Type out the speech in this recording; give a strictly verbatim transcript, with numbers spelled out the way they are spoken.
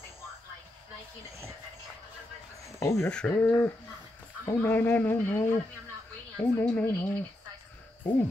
Oh, yes, sir. Oh, no, no, no, no. Oh, no, no, no. Oh,